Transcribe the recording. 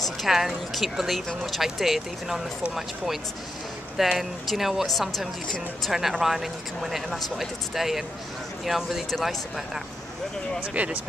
You can, and you keep believing, which I did, even on the 4 match points, then do you know what, sometimes you can turn it around and you can win it, and that's what I did today, and I'm really delighted about that. It's good. It's